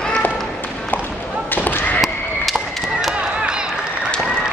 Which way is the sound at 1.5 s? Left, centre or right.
Left.